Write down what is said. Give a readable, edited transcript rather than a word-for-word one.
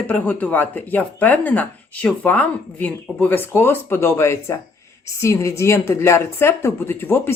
Приготувати. Я впевнена, що вам він обов'язково сподобається. Всі інгредієнти для рецепту будуть в описі.